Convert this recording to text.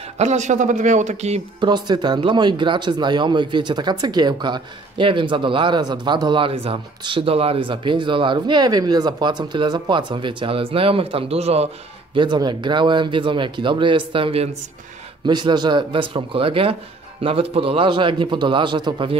A dla świata będę miał taki prosty ten, dla moich graczy, znajomych, wiecie, taka cegiełka. Nie wiem, za dolara, za 2 dolary, za 3 dolary, za 5 dolarów. Nie wiem, ile zapłacą, tyle zapłacą, wiecie, ale znajomych tam dużo, wiedzą, jak grałem, wiedzą, jaki dobry jestem, więc myślę, że wesprą kolegę. Nawet po dolarze, jak nie po dolarze, to pewnie.